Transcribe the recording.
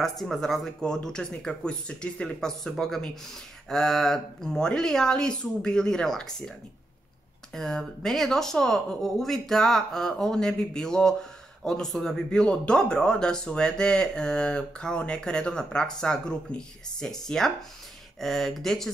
Obrascima, za razliku od učesnika koji su se čistili pa su se, boga mi, umorili, ali su bili relaksirani. Meni je došlo uvid da ovo ne bi bilo, odnosno da bi bilo dobro da se uvede kao neka redovna praksa grupnih sesija, gde će